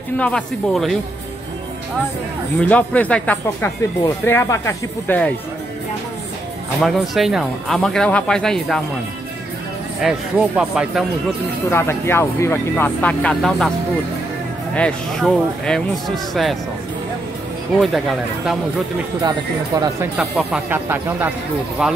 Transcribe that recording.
Nova cebola, viu? O melhor preço da Itapipoca na cebola. 3 abacaxi por 10. A manga eu não sei não. A manga é o rapaz aí da manga. É show, papai. Tamo junto, misturado aqui ao vivo, aqui no Atacadão das Frutas. É show, é um sucesso. Cuida, galera. Tamo junto, misturado aqui no coração de Itapipoca com Atacadão das Frutas. Valeu.